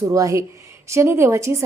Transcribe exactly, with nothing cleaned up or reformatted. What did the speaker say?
सुरू आहे. शनिदेवाची.